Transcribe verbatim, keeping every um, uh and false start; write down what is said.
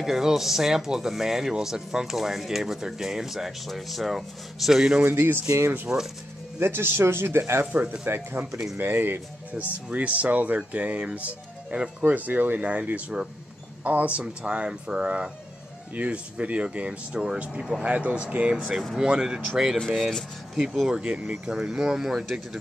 A little sample of the manuals that FuncoLand gave with their games, actually. So, so you know, when these games were, that just shows you the effort that that company made to resell their games. And of course, the early nineties were an awesome time for uh, used video game stores. People had those games, they wanted to trade them in. People were getting becoming more and more addicted to